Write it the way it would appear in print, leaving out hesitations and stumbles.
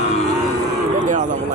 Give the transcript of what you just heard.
এটা দেওয়া যাবো না।